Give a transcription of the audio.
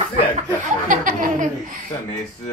スやから。それはメス。